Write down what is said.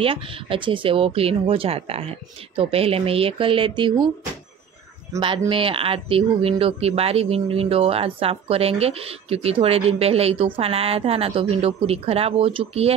दिया, अच्छे से वो क्लीन हो जाता है। तो पहले मैं ये कर लेती हूँ, बाद में आती हूँ विंडो की बारी। विंडो आज साफ़ करेंगे क्योंकि थोड़े दिन पहले ही तूफान आया था ना, तो विंडो पूरी ख़राब हो चुकी है।